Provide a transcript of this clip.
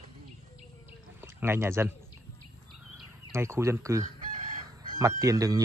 Ngay nhà dân, ngay khu dân cư, mặt tiền đường.